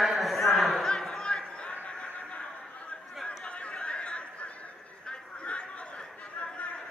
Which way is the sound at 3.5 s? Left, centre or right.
Left.